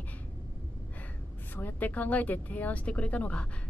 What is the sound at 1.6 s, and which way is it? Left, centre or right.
A woman's voice, left.